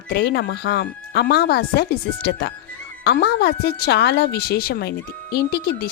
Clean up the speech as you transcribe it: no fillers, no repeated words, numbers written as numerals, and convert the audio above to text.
నమః. అమావాస్య విశిష్టత. అమావాస్య చాలా విశేషమైనది. ఇంటికి